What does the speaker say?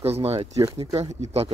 Заказная техника, и так.